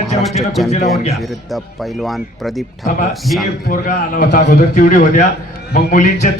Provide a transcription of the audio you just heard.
Maharashtra champion विरुद्ध पैलवान प्रदीप ठाकूर, थांबा, ही एक सांगली. पोरगा आला होता अगोदर, तेवढी होत्या. मग मुलींच्या.